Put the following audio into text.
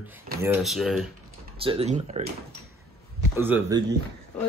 Yeah, sure. You know, right? What's up, Vicky?